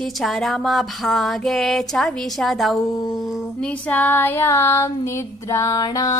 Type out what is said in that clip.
चरमभागे च विशदौ। निशायां निद्राणां।